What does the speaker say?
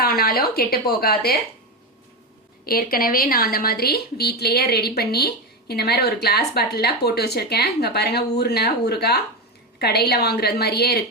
ஆனாலும் கெட்டு போகாது. ஏற்கனவே நான் அந்த மாதிரி வீட்டிலேயே ரெடி பண்ணி இந்த மாதிரி ஒரு கிளாஸ் பாட்டிலில் போட்டு வச்சுருக்கேன். இங்கே பாருங்கள், ஊறின ஊறுகாய் கடையில் வாங்குறது மாதிரியே இருக்கு.